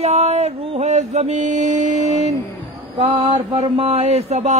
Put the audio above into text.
रूह ज़मीन कार फरमाए सबा।